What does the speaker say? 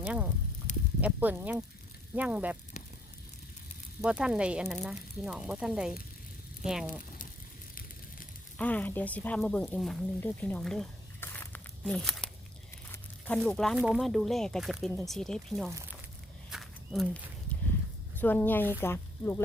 ยังแอปเปิลยังแบบบ่ทันได้อันนั้นนะพี่น้อง บ่ทันได้แห้ง เดี๋ยวสิพามาเบิ่งอีกหม่องหนึ่งเด้อพี่น้องเด้อ นี่ คันลูกหลานบ่มาดูแลก็จะเป็นจั่งซี้เด้พี่น้อง ส่วนใหญ่กะลูก